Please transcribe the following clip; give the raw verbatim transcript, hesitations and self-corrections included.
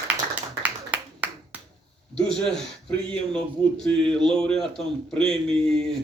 Дуже приємно бути лауреатом премії.